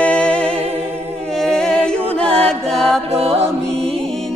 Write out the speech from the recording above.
Junak da promine.